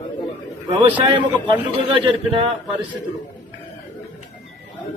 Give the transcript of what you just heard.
వ్యవసాయం ఒక పండుగగా జరిపిన పరిస్థితులు.